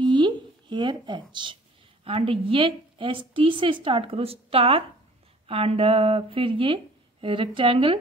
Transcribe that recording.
P, here H, and ये ST से start करो, स्टार, एंड फिर ये रेक्टेंगल।